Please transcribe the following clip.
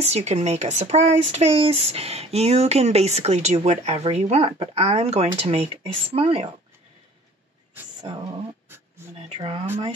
You can make a surprised face. You can basically do whatever you want, but I'm going to make a smile. So I'm going to draw my